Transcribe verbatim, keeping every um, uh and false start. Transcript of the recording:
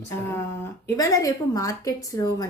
ఆ, ఇవాళ రేపు మార్కెట్స్లో.